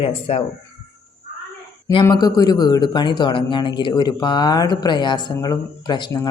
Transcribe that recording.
രസമാവും. ഞമ്മക്കൊക്കെ ഒരു വീട് പണി തുടങ്ങുകയാണെങ്കിൽ ഒരുപാട് പ്രയാസങ്ങളും പ്രശ്നങ്ങളും.